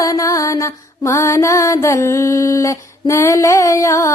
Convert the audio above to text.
ಮನದಲ್ಲೇ ನೆಲೆಯ.